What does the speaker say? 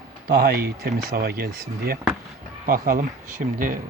Daha iyi temiz hava gelsin diye. Bakalım şimdi.